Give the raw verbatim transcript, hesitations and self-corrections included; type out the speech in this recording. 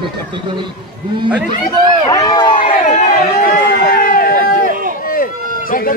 Catégorie. Allez Thibaut.